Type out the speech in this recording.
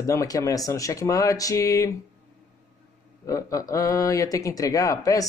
Dama aqui ameaçando checkmate. Ia ter que entregar a peça.